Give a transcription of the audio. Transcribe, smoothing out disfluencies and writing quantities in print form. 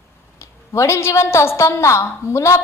वडील जिवंत असताना मुला.